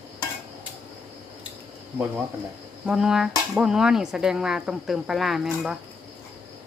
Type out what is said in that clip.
บ่นัวปานใด บ่นัวบ่นัวนี่แสดงว่าต้องเติมปลาร้าแม่นบ่?